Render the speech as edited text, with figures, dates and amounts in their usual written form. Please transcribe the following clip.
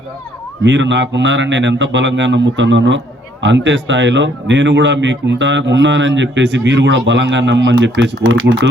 మీరు నాకున్నారని నేను ఎంత బలంగా నమ్ముతున్నానో అంతే స్థాయిలో నేను కూడా మీకు ఉన్నానని చెప్పేసి మీరు కూడా బలంగా నమ్మని చెప్పేసి కోరుకుంటూ.